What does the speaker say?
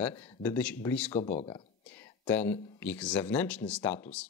by być blisko Boga. Ten ich zewnętrzny status.